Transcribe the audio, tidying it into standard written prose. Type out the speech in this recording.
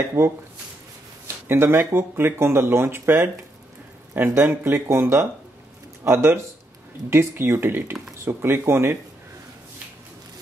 MacBook. In the MacBook, click on the Launchpad and then click on the Others Disk Utility. So click on it.